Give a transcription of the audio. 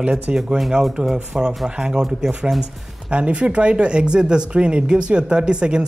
Let's say you're going out for a hangout with your friends, and if you try to exit the screen, it gives you a 30-second